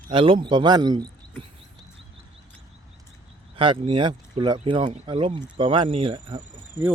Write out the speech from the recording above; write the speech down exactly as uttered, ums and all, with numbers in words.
อารมณ์ประมาณ ภาคเหนือพุ่นละพี่น้อง อารมณ์ประมาณนี้แหละครับวิว